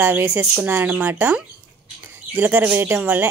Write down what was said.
వేసేసుకున్నాను అనమాట. జీలకర్ర వేయటం వల్ల.